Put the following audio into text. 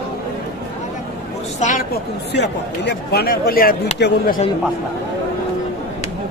সার কত উসিয়া কত এলে বানার ফলে আর দুইটা গরু বেচা 5 লাখ।